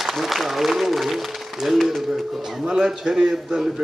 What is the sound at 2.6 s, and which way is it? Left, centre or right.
A man's voice, right.